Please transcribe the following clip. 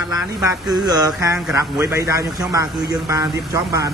ឡាននេះបាទគឺខាងក្រាស់6 3ដាវខ្ញុំបាទគឺយើងបានរៀបចំបាទ។